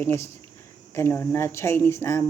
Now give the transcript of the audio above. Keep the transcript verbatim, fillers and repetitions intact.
Chinese, gano'n, na Chinese na.